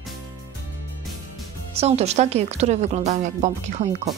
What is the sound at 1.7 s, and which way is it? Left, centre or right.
A woman's voice, centre.